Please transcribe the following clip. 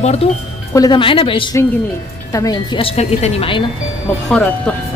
برضو كل ده معانا ب 20 جنيه. تمام. في اشكال إيه تاني معانا؟ مبخره تحفة.